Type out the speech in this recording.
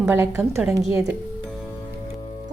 வழக்கம் தொடங்கியது.